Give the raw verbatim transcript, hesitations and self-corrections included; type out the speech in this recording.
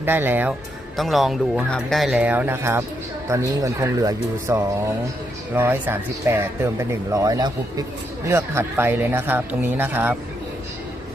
ได้แล้วต้องลองดูครับได้แล้วนะครับ ตอนนี้เงินคงเหลืออยู่ สองร้อยสามสิบแปด เติมไป ร้อย นะครูปิ๊กเลือกถัดไปเลยนะครับ ตรงนี้นะครับ